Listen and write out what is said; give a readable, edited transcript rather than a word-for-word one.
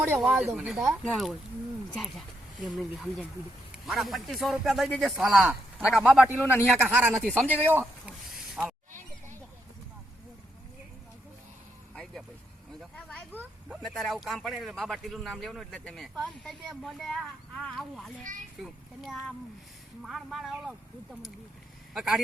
વાળ દો બુડા. ના હોય, જા જા, ગમે તે સમજણ પૂછે. મારા 2500 રૂપિયા દઈ દેજે સાલા, નકા બાબા ટીલુ ના નિયા કા હારા નથી, સમજી ગયો? હાલો. આઈ ગયા પૈસા, સમજો? ગમે તારે આવું કામ પડે એટલે બાબા ટીલુ નામ લેવાનું એટલે તમે. પણ તમે મને આ આવું હાલે? શું? તમે આ માણ માણ ઓલો ભૂત તમને બીક. આ કાઢી.